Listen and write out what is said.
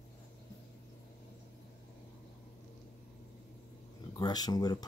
Aggression with a